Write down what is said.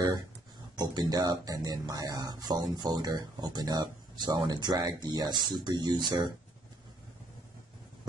Opened up, and then my phone folder opened up. So I want to drag the super user.